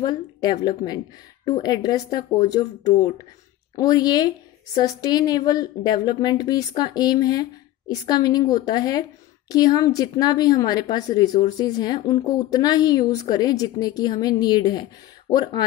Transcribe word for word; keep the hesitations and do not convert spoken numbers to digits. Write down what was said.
Development to address the cause of drought. और ये sustainable development भी इसका एम है। इसका मीनिंग होता है कि हम जितना भी हमारे पास रिसोर्सेज हैं उनको उतना ही यूज़ करें जितने की हमें नीड है और।